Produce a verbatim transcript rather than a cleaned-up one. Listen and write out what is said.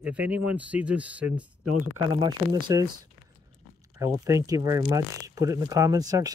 If anyone sees this and knows what kind of mushroom this is, I will thank you very much. Put it in the comment section.